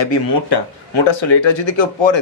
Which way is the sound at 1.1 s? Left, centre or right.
Left.